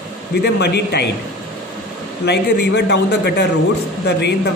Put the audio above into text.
With a muddy tide. Like a river down the gutter roads, the rain the